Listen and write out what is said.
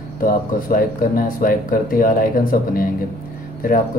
तो आपको स्वाइप करना है, स्वाइप करते ही all icons open आएंगे। फिर आपको